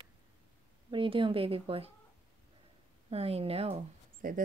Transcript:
What are you doing, baby boy? I know. Say this.